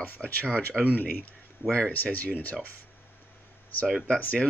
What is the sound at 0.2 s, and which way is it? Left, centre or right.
Speech, left.